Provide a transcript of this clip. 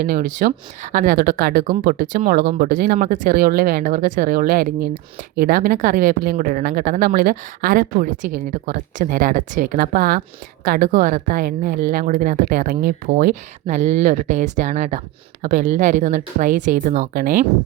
എണ്ണ ഒഴിച്ചു, അതിനകത്തോട്ട് കടുകും പൊട്ടിച്ചു മുളകും പൊട്ടിച്ചു. ഇനി നമുക്ക് ചെറിയ ഉള്ളി വേണ്ടവർക്ക് ചെറിയ ഉള്ളി അരിഞ്ഞ് ഇടാം. പിന്നെ കറിവേപ്പിലയും കൂടി ഇടണം കേട്ടോ. എന്നിട്ട് നമ്മളിത് അരപ്പൊഴിച്ച് കഴിഞ്ഞിട്ട് കുറച്ച് നേരം അടച്ച് വെക്കണം. അപ്പോൾ ആ കടുക് വറുത്ത ആ എണ്ണയെല്ലാം കൂടി ഇതിനകത്തോട്ട് ഇറങ്ങിപ്പോയി നല്ലൊരു ടേസ്റ്റാണ് കേട്ടോ. അപ്പോൾ എല്ലാവരും ഇതൊന്ന് ട്രൈ ചെയ്ത് നോക്കണേ.